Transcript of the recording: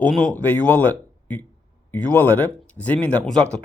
Onu ve yuvaları zeminden uzakta.